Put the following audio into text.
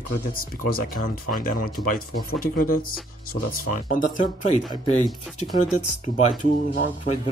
Credits because I can't find anyone to buy it for 40 credits, so that's fine. On the third trade, I paid 50 credits to buy two non-trade.